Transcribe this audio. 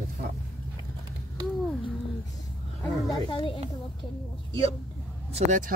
The top. Oh, nice. And that's how the Antelope Canyon was formed. Yep. So that's how.